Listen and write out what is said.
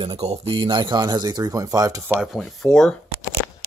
Identical. The Nikon has a 3.5 to 5.4.